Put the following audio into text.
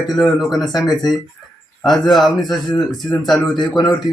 लोकांना सांगायचं आहे, आज आवणीचा सीझन चालू होते, कोणावरती.